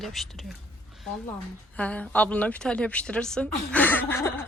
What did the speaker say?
Yapıştırıyor. Vallahi mı? He, ablana bir tane yapıştırırsın.